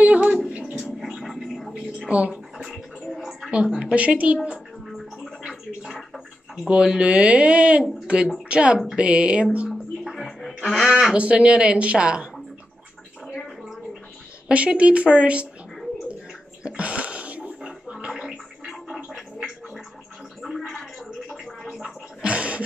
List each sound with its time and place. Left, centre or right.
0.0 s a sound: right
0.7 s gargling: centre
1.7 s speech: right
3.3 s a sound: centre
3.5 s speech: centre
4.8 s gargling: centre
5.4 s gargling: centre
6.1 s a woman's voice: centre
10.1 s music: centre
10.7 s speech: centre
11.1 s speech: right
14.5 s speech: right
16.6 s gargling: right; by 21.9 s centre
22.2 s a sound: right